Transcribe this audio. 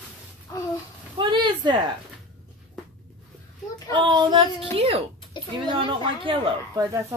Oh. What is that? Look how Oh, that's cute. Even though I don't like yellow, but that's